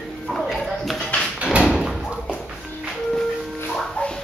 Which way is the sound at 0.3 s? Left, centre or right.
Centre.